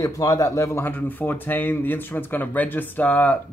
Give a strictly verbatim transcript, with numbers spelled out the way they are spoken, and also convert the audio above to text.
Apply that level one hundred fourteen, the instrument's gonna register.